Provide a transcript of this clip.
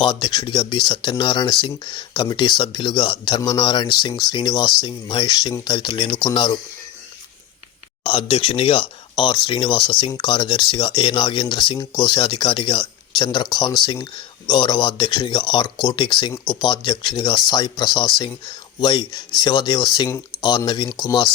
ఉపాధ్యక్షుడిగా B Satyanarayana Singh, committee సభ్యులుగా ధర్మనారాయణ సింగ్, శ్రీనివాస్ సింగ్, మహేష్ సింగ్ తదితరులు ఎన్నుకున్నారు. అధ్యక్షునిగా are Srinivasa Singh, కార్యదర్శిగా ఏ Nagendra Singh, కోశాధికారిగా చంద్రఖాన్ Singh, గౌరవాధ్యక్షునిగా are Kotik Singh, ఉపాధ్యక్షునిగా Sai Prasad Singh, Y Shivadeva Singh, are Naveen Kumar.